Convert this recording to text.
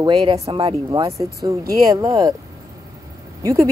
Way that somebody wants it to. Yeah, look. You could be.